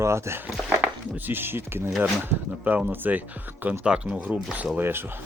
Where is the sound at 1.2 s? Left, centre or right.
Right.